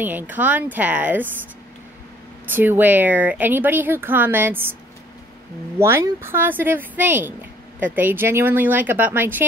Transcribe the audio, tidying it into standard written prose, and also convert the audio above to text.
A contest to where anybody who comments one positive thing that they genuinely like about my channel.